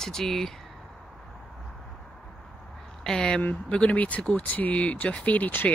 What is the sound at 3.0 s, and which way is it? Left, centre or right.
Speech, centre.